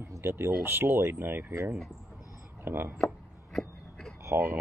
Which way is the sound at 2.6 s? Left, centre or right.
Right.